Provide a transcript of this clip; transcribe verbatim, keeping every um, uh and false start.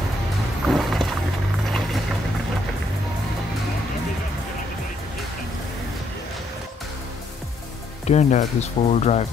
Turned out his four-wheel drive.